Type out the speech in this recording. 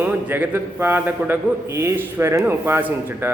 జగదుత్పాదకుడగు ఈశ్వరుని ఉపాసించుట.